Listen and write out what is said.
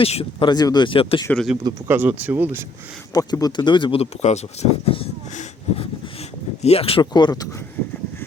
1000 разів дивитися, я 1000 разів буду показувати цю вулицю. Поки будете дивитися, буду показувати. Якщо коротко.